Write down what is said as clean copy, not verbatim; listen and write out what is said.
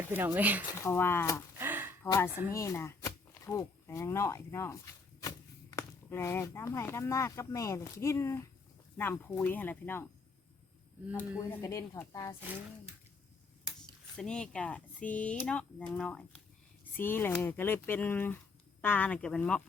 พี่น้องเอ้ย เพราะว่าสมีนะถูกแต่ยังน้อยพี่น้อง ถูกแลน้ำไห้น้ำหน้ากับแม่เลยขี้ดิน น้ำพุยอะไรพี่น้อง น้ำพุยแล้วกระเด็นเข้าตาสนี สนีกะสีเนาะยังน้อย สีเลยก็เลยเป็น ตาน่ะเกิดเป็นเมาะ